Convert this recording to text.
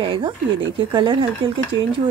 जाएगा। ये देखिए कलर हल्के हल्के चेंज हो।